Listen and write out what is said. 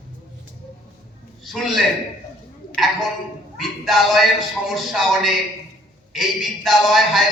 শুনলেন, এখন বিদ্যালয়ের সমস্যা অনেক। এই বিদ্যালয় হাই।